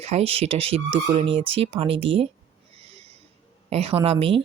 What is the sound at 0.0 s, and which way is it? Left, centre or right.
Speech, right.